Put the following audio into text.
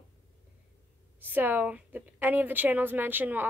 So any of the channels mentioned will